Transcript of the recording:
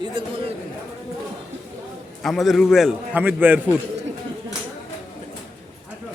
আমাদের রুবেল হামিদ ভাইয়ের ফুট।